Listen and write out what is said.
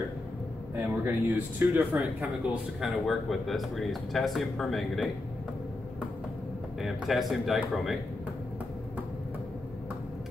And we're going to use two different chemicals to kind of work with this. We're going to use potassium permanganate and potassium dichromate.